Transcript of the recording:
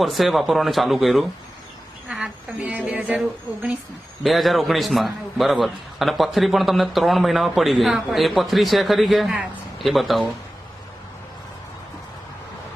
વર્ષે વાપરવાનું ચાલુ કર્યું? હા, તમે 2019માં. 2019માં, બરાબર. અને પથરી પણ તમને 3 મહિનામાં પડી ગઈ. હા, પડી. એ પથરી છે ખરી કે? હા, છે. એ બતાવો.